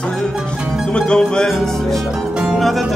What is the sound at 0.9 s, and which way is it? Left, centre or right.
Music, centre.